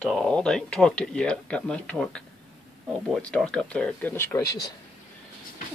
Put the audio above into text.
Installed. I ain't torqued it yet. Got my torque. Oh boy, it's dark up there. Goodness gracious.